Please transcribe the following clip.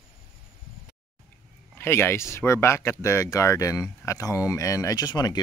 Hey guys, we're back at the garden at home, and I just want to give